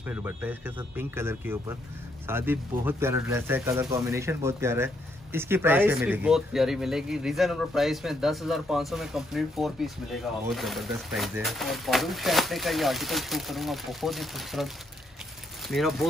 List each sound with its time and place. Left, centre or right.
0.0 s speech: centre
15.7 s speech: centre